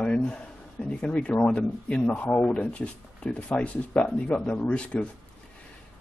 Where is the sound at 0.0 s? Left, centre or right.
Centre.